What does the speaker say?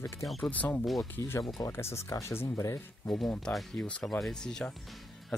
Vê que tem uma produção boa aqui, já vou colocar essas caixas em breve. Vou montar aqui os cavaletes e já.